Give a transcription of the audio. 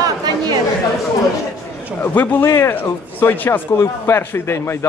Ви були в той час, коли в перший день Майдану?